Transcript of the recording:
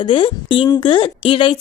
இங்கு.